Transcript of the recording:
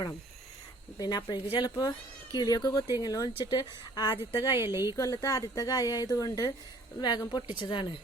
പിന്നെ അപ്പോഴേക്ക് ചിലപ്പോൾ കിളിയൊക്കെ കൊത്തിയെങ്കിലും വെച്ചിട്ട് ആദ്യത്തെ കായല്ലേ, ഈ കൊല്ലത്തെ ആദ്യത്തെ കായ ആയതുകൊണ്ട് വേഗം പൊട്ടിച്ചതാണ്.